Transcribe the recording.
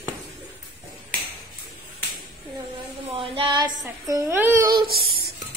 Circles.